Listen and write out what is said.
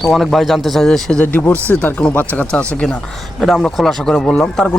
তো অনেক ভাই জানতে চায় যে সে যে ডিভোর্সি তার কোনো বাচ্চা কাচ্চা আছে কিনা, এটা আমরা খোলাসা করে বললাম তার কোনো।